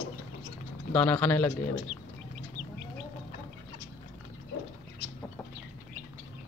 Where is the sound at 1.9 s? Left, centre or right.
Left.